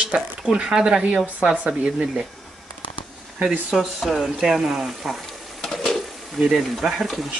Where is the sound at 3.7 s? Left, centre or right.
Centre.